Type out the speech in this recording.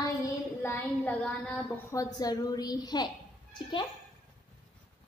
ये लाइन लगाना बहुत ज़रूरी है, ठीक है।